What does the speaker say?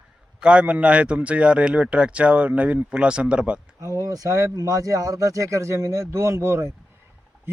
काय म्हणणं आहे तुमचं या रेल्वे ट्रॅकच्या नवीन पुलासंदर्भात? अहो साहेब, माझी अर्धाच एकर जमीन आहे, दोन बोर आहेत.